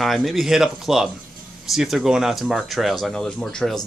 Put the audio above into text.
Maybe hit up a club. See if they're going out to mark trails. I know there's more trails.